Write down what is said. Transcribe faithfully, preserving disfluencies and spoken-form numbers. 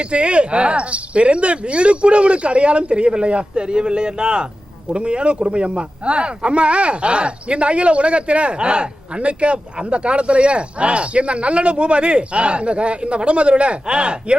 பிறந்த வீடு கூட உனக்கு அடையாளம் தெரியவில்லையா? தெரியவில்லை அண்ணா. கொடுமையான கொடுமை அம்மா. அம்மா, இந்த அகில உலகத்தில அன்னைக்கு அந்த காலத்திலேயே இந்த நல்லன பூபதி இந்த க- இந்த வடமதுரையில.